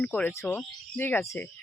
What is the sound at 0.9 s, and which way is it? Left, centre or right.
Speech, left.